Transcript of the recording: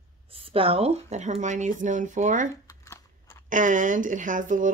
spell that Hermione is known for. And it has the little